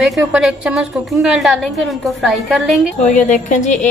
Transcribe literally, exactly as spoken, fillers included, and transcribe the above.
के ऊपर एक चम्मच कुकिंग ऑयल डालेंगे और उनको फ्राई कर लेंगे। तो ये देखें जी।